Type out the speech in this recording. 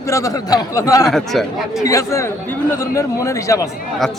ব্রাদারের দাম আলাদা। আচ্ছা। ঠিক আছে, বিভিন্ন ধরনের মনের হিসাব আছে।